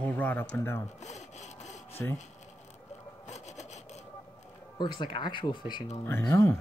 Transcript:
Whole rod up and down. See? Works like actual fishing almost. I know.